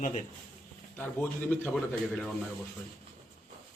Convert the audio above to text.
আপনাদের? তার বউ যদি মিথ্যা বলে থাকে তাহলে অন্যায় অবশ্যই।